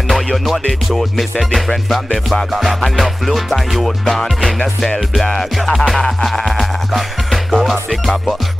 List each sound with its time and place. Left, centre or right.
0.1 s music: centre
5.2 s music: centre